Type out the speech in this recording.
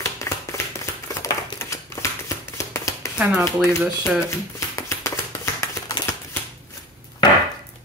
Cannot believe this shit.